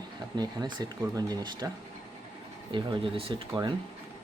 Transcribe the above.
আপনি এখানে সেট করবেন জিনিসটা। এইভাবে যদি সেট করেন।